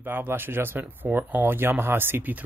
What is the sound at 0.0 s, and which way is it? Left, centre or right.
Speech, right.